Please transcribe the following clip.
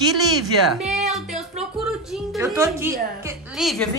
Lívia. Meu Deus, procura o Dindo, Eu tô aqui. Lívia, vem.